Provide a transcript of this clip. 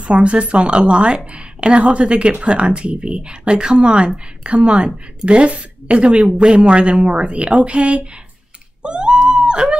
Performs this song a lot, and I hope that they get put on TV. Like, come on, come on. This is gonna be way more than worthy, okay? Ooh, I'm